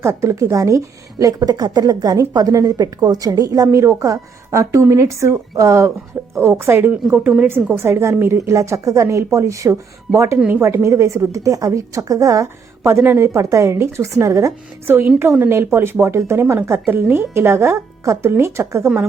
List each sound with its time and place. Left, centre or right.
0.0 s a woman's voice: right
3.7 s a woman's voice: right
7.1 s speech: centre
7.4 s a woman's voice: right
10.3 s a woman's voice: right
10.8 s a woman's voice: right
12.9 s a woman's voice: right
14.8 s a woman's voice: right